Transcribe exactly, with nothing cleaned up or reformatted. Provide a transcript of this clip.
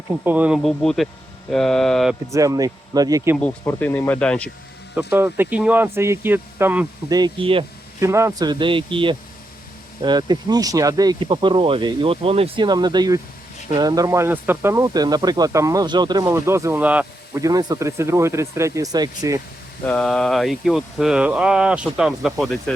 Повинен був бути е, підземний, над яким був спортивний майданчик. Тобто такі нюанси, які там деякі є фінансові, деякі є е, технічні, а деякі паперові. І от вони всі нам не дають е, нормально стартанути. Наприклад, там ми вже отримали дозвіл на будівництво тридцять другої, тридцять третьої секції, е, які от, е, а що там знаходиться.